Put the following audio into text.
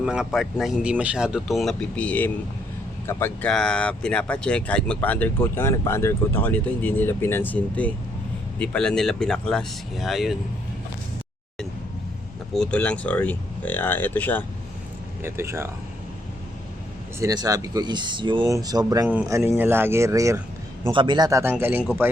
Mga part na hindi masyado tong na PPM kapag ka pinapacheck, kahit magpa-undercoat ka nga, nagpa-undercoat ako nito, hindi nila pinansin to eh. Hindi pala nila binaklas, kaya yun. Naputol lang, sorry. Kaya ito siya. Ito siya, oh. Sinasabi ko is yung sobrang ano niya lagi, rare. Yung kabila tatanggalin ko pa.